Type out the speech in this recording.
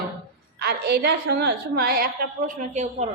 আর এইটার সময় একটা প্রশ্ন কেউ করো।